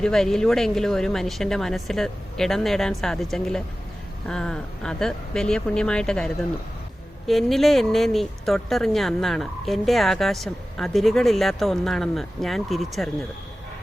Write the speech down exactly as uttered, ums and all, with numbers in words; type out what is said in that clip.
ഒരു വരിയിലൂടെയെങ്കിലും ഒരു മനുഷ്യന്റെ മനസ്സിൽ ഇടം നേടാൻ സാധിച്ചെങ്കിൽ അത് വലിയ പുണ്യമായിട്ട് കരുതുന്നു. എന്നിലെ എന്നെ നീ തൊട്ടറിഞ്ഞ അന്നാണ് എന്റെ ആകാശം അതിരുകളില്ലാത്ത ഒന്നാണെന്ന് ഞാൻ തിരിച്ചറിഞ്ഞത്.